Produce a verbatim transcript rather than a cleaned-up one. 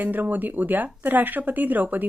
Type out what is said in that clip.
नरेंद्र मोदी उद्या तर राष्ट्रपती द्रौपदी.